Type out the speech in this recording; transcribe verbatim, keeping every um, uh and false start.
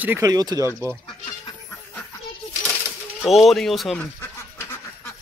खड़ी उत्थे जाग पा। ओ नहीं, वो सामने।